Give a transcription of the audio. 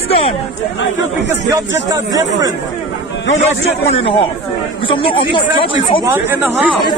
Because the objects are different. No, it's not 1.5. Because I'm not judging object. 1.5.